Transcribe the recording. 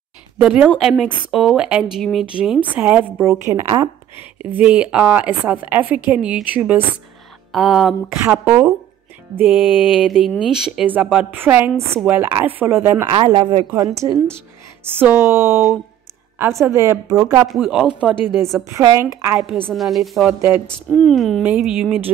The real MXO and Yumi Dreams have broken up. They are a South African YouTubers couple. Their niche is about pranks. Well, I follow them. I love their content. So after they broke up, we all thought it is a prank. I personally thought that maybe Yumi